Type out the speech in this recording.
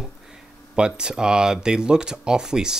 But they looked awfully